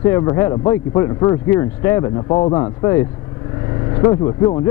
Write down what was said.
Say ever had a bike, you put it in first gear and stab it and it falls on its face. Especially with fuel injection.